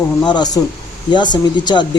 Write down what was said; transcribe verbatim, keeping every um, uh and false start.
होणार असून या समितीच्या अध्यक्ष.